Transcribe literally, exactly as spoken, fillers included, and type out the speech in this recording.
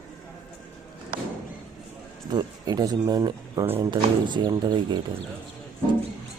তো এটা হচ্ছে মেন, মানে এন্টার হয়েছে, এন্টারের গেট আর কি।